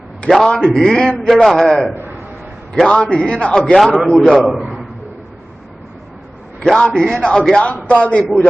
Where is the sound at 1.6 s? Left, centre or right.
Centre.